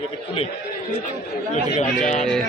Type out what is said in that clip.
Pule. Pule.